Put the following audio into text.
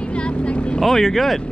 Oh, you're good.